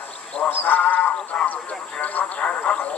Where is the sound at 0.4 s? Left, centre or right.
Left.